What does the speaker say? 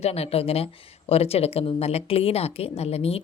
കേട്ടോ ഇങ്ങനെ ഉരച്ചെടുക്കുന്നത്. നല്ല ക്ലീനാക്കി നല്ല നീറ്റ്.